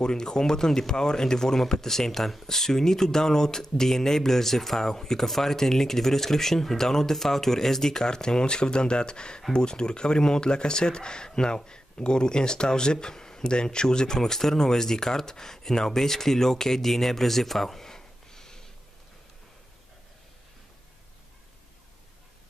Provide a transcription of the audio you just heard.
Holding the home button, the power and the volume up at the same time. So you need to download the enabler zip file. You can find it in the link in the video description. Download the file to your SD card, and once you have done that, boot into recovery mode like I said. Now go to install zip, then choose it from external SD card, and now basically locate the enabler zip file.